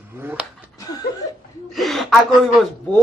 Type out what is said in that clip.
I call him was.